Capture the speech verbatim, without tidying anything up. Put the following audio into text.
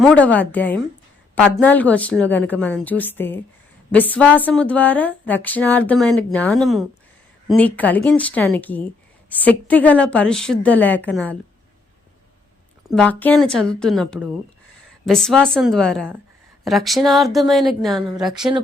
మూడవ అధ్యాయం పద్నాలుగు వచనంలో గనుక మనం చూస్తే, విశ్వాసము ద్వారా రక్షణార్థమైన జ్ఞానము నీకు కలిగించటానికి శక్తిగల పరిశుద్ధ లేఖనాలు. వాక్యాన్ని చదువుతున్నప్పుడు విశ్వాసం ద్వారా రక్షణార్థమైన జ్ఞానం, రక్షణ.